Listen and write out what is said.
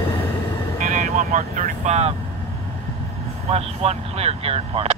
881 Mark 35, West 1 clear, Garrett Park.